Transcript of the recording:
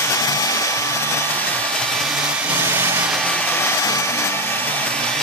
(no speech)